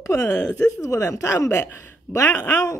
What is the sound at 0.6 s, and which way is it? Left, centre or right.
Speech, left.